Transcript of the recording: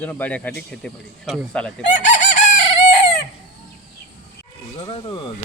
যেন বাইরে খাটি খেতে পারি, সংসার চালাতে পারি। ও জায়গায় তো।